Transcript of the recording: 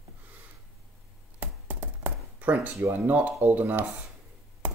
Print, you are not old enough.